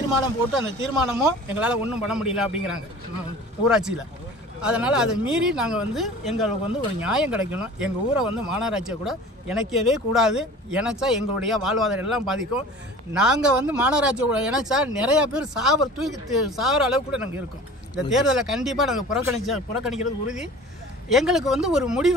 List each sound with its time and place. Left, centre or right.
0.7 s speech: centre